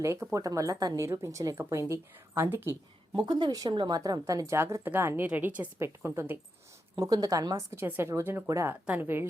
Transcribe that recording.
లేకపోవటం వల్ల తను నిరూపించలేకపోయింది. అందుకే ముకుంద విషయంలో మాత్రం తను జాగ్రత్తగా అన్నీ రెడీ చేసి పెట్టుకుంటుంది. ముకుందకు అన్మాస్క్ చేసే రోజును కూడా తను వెళ్ళి.